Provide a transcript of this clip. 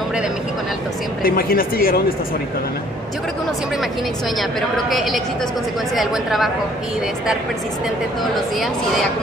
Nombre de México en alto siempre. ¿Te imaginaste llegar a donde estás ahorita, Danna? Yo creo que uno siempre imagina y sueña, pero creo que el éxito es consecuencia del buen trabajo y de estar persistente todos los días y de